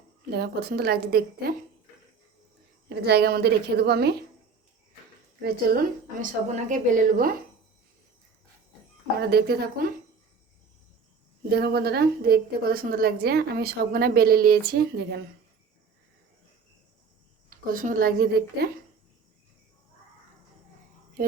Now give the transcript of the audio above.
দেখেন কত সুন্দর লাগছে দেখতে। একটা জায়গার মধ্যে রেখে দেবো আমি। এবার চলুন আমি সবগুলোকে বেলে নেবো, আপনারা দেখতে থাকুন। দেখুন বন্ধুরা, দেখতে কত সুন্দর লাগছে। আমি সবগুলো বেলে নিয়েছি, দেখেন কত সুন্দর লাগছে দেখতে। এবার